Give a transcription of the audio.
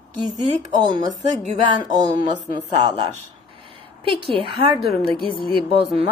Gizlilik olması güven olmasını sağlar. Peki her durumda gizliliği bozmamak